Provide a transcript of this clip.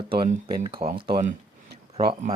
ตนเป็นของตน เพราะมา